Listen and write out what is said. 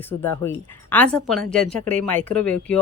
सुद्धा होईल. आज आपण ज्यांच्याकडे मायक्रोवेव्ह किंवा